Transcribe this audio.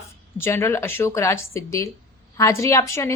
General Ashok રાજ સિડેલ હાજરી આપશે અને.